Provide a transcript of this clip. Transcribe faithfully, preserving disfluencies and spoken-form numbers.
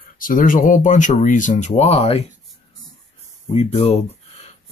So there's a whole bunch of reasons why we build.